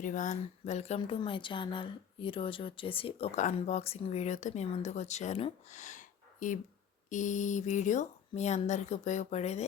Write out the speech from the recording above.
Everyone, welcome to my channel. ఈరోజు వచ్చేసి ఒక అన్బాక్సింగ్ వీడియోతో మీ ముందుకు వచ్చాను. ఈ వీడియో మీ అందరికీ ఉపయోగపడేది.